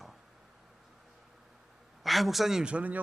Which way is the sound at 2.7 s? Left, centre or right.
Right.